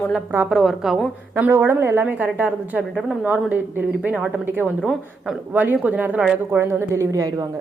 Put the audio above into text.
ப்ராப்பராக ஒர்க் ஆகும். நம்மளோட உடம்புல எல்லாமே கரெக்டாக இருந்துச்சு அப்படின்றப்ப நம்ம normal delivery pain ஆட்டோமேட்டிக்காக வந்துடும். நம்ம வலியும் கொஞ்ச நேரத்தில் அழகாக குழந்தை வந்து டெலிவரி ஆகிடுவாங்க.